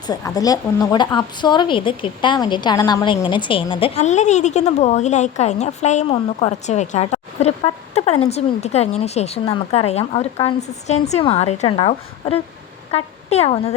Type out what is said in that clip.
അതിൽ ഒന്നും കൂടെ അബ്സോർവ് ചെയ്ത് കിട്ടാൻ വേണ്ടിയിട്ടാണ് നമ്മളിങ്ങനെ ചെയ്യുന്നത്. നല്ല രീതിക്കൊന്ന് ബോയിലായി കഴിഞ്ഞാൽ ഫ്ലെയിം ഒന്ന് കുറച്ച് വെക്കാം കേട്ടോ. ഒരു 10-15 മിനിറ്റ് കഴിഞ്ഞതിന് ശേഷം നമുക്കറിയാം ആ ഒരു കൺസിസ്റ്റൻസി മാറിയിട്ടുണ്ടാവും, ഒരു കട്ടിയാവുന്നത്.